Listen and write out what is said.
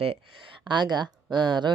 ಆಗ.